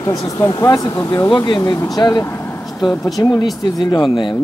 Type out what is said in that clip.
В шестом классе по биологии мы изучали, что почему листья зеленые.